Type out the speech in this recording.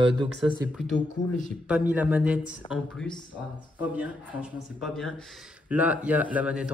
Donc ça c'est plutôt cool. J'ai pas mis la manette en plus. Ah, c'est pas bien, franchement c'est pas bien. Là il y a la manette.